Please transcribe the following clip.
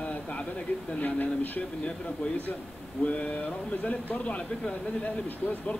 تعبانة جدا، يعني أنا مش شايف ان هي فرقه كويسة، ورغم ذلك برضو على فكرة النادي الأهلي مش كويس برضو.